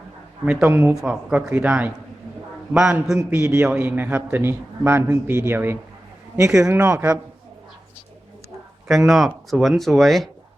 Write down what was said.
ไม่ต้อง move ออกก็คือได้ บ้านเพิ่งปีเดียวเองนะครับ ตัวนี้บ้านเพิ่งปีเดียวเอง นี่คือข้างนอกครับ ข้างนอกสวนสวย